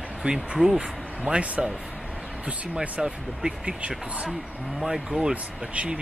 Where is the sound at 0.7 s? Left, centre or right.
Right.